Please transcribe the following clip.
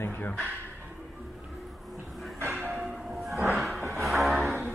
Thank you.